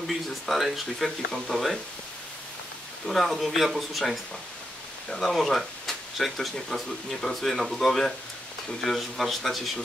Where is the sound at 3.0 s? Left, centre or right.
Centre.